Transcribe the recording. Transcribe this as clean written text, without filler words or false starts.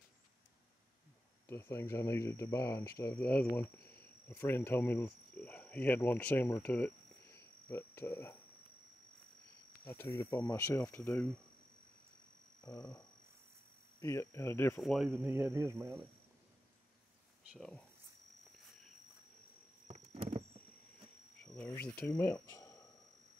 The things I needed to buy and stuff. The other one, a friend told me he had one similar to it, but I took it upon myself to do it in a different way than he had his mounted. So there's the two mounts.